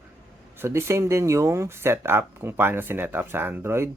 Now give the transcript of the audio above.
So the same din yung setup kung paano sinet up sa Android.